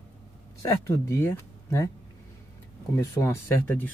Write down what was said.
Certo dia, né? Começou uma certa